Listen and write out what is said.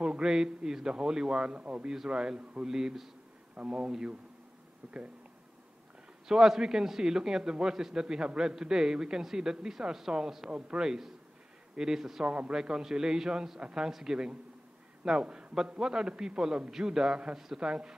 For great is the Holy One of Israel who lives among you. Okay. So as we can see, looking at the verses that we have read today, we can see that these are songs of praise. It is a song of reconciliations, a thanksgiving. Now, but what are the people of Judah has to thank